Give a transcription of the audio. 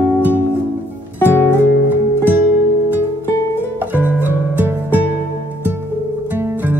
(no speech)